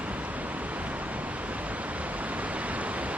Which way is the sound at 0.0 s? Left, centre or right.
Right.